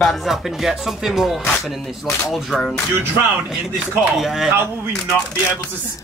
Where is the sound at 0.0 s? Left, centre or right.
Centre.